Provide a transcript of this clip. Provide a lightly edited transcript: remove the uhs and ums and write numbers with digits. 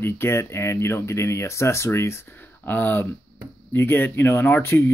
You get, and you don't get any accessories. You get, you know, an R2